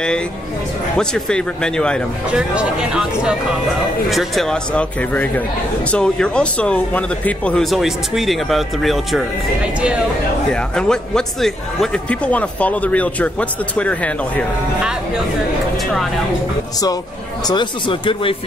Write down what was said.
What's your favorite menu item? Jerk chicken oxtail combo. Jerk tail ox. Okay, very good. So you're also one of the people who's always tweeting about the Real Jerk. I do. Yeah, and if people want to follow the Real Jerk, what's the Twitter handle here? At Real Jerk Toronto. So this is a good way for